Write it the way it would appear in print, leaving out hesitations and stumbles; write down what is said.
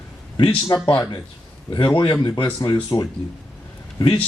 Вічна пам'ять героям Небесної Сотні.